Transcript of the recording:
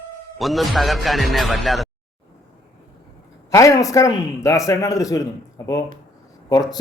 ഒന്നും തകർക്കാൻ എന്നെ വല്ലാതെ. ഹായ്, നമസ്കാരം. ദാസേട്ടനാണ് തൃശ്ശൂരിൽ നിന്ന്. അപ്പോൾ കുറച്ച്